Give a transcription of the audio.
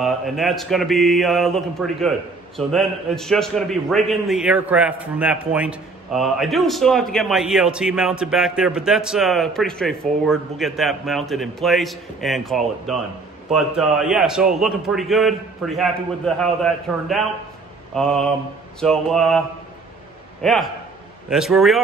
And that's going to be looking pretty good. So then it's just going to be rigging the aircraft from that point. I do still have to get my ELT mounted back there, but that's pretty straightforward. We'll get that mounted in place and call it done. But yeah, so looking pretty good. Pretty happy with how that turned out. Yeah, that's where we are.